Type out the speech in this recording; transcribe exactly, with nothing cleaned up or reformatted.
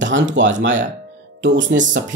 सिद्धांत को आजमाया तो उसने सफेद।